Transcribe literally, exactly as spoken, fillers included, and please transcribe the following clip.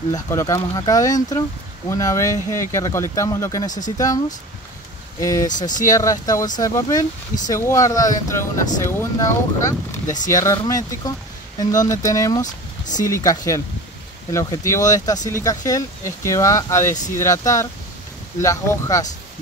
Las colocamos acá adentro. Una vez eh, que recolectamos lo que necesitamos, eh, se cierra esta bolsa de papel y se guarda dentro de una segunda hoja de cierre hermético en donde tenemos sílica gel. El objetivo de esta sílica gel es que va a deshidratar las hojas.